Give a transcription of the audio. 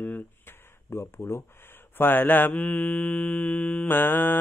20. Falamma.